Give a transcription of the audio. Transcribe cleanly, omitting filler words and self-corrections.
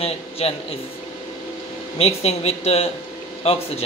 Is mixing with the oxygen.